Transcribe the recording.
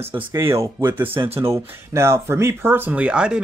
Of scale with the Sentinel. Now, for me personally, I didn't